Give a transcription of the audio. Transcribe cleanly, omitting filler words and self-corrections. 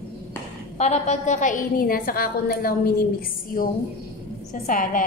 Para pagkakainin na, saka ko na lang minimix yung sa salad.